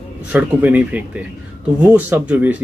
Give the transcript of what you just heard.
सड़कों पे नहीं फेंकते, तो वो सब जो वेस्ट।